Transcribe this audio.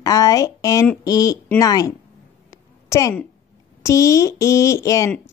I N E 9. 10. T E N.